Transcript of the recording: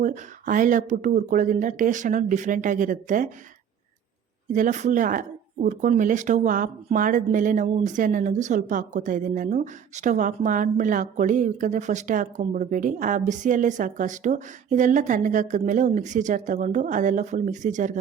Oil ಹಾಕ್ಬಿಟ್ಟು ಹುರ್ಕೊಳ್ಳೋದ್ರಿಂದ taste ಅನ್ನೋದು ಡಿಫ್ರೆಂಟಾಗಿರುತ್ತೆ. ಇದೆಲ್ಲ ಫುಲ್ ಹುರ್ಕೊಂಡ್ಮೇಲೆ ಸ್ಟವ್ ಆಫ್ ಮಾಡಿದ್ಮೇಲೆ ನಾವು ಹುಣಸೆಹಣ್ಣು ಅನ್ನೋದು ಸ್ವಲ್ಪ ಹಾಕ್ಕೋತಾ ಇದ್ದೀನಿ ನಾನು. ಸ್ಟವ್ ಆಫ್ ಮಾಡಿದ್ಮೇಲೆ ಹಾಕ್ಕೊಳ್ಳಿ, ಯಾಕಂದರೆ ಫಸ್ಟೇ ಹಾಕ್ಕೊಂಬಿಡ್ಬೇಡಿ, ಆ ಬಿಸಿಯಲ್ಲೇ ಸಾಕಷ್ಟು. ಇದೆಲ್ಲ ತಣ್ಣಗೆ ಹಾಕಿದ್ಮೇಲೆ ಒಂದು ಮಿಕ್ಸಿ ಜಾರ್ ತೊಗೊಂಡು ಅದೆಲ್ಲ ಫುಲ್ ಮಿಕ್ಸಿ ಜಾರ್ಗೆ.